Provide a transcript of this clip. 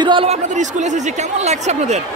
Hero Alam আপনাদের স্কুলে এসেছে, কেমন লাগছে আপনাদের?